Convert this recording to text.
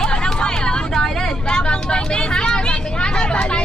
Đời đi. Đoàn mình đi xe buýt.